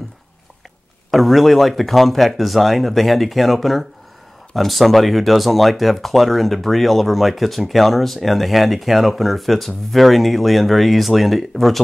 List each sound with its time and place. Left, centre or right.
1.1 s speech: centre